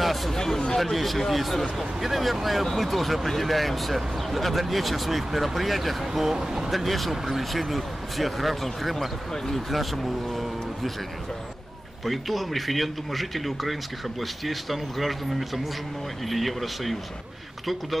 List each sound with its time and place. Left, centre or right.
0.0 s a sound: centre
0.3 s a sound: centre
0.7 s speech: centre
6.2 s speech: centre
6.7 s speech: centre
8.6 s speech: centre
12.0 s speech: centre